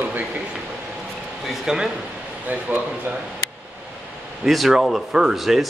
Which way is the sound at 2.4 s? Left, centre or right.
Right.